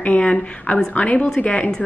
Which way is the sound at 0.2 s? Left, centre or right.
Left.